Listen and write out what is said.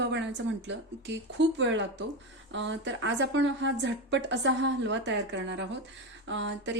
बनवायचं म्हटलं की खूप वेळ लागतो, तर आज आपण हा झटपट असा हा हलवा तयार करणार आहोत. तर.